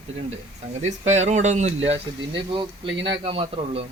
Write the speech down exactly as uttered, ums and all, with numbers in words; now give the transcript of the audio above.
എടുത്തിട്ടുണ്ട്. സംഗതി സ്പെയറും ഇവിടെ ഒന്നും ഇല്ല. പക്ഷെ ഇതിന്റെ ഇപ്പോൾ ക്ലീൻ ആക്കാൻ മാത്രമേ ഉള്ളൂ.